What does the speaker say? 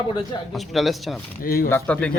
হসপিটালে এসছেন আপনি? ডাক্তার দেখে।